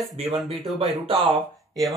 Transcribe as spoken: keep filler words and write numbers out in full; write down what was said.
B one B two by root of A one.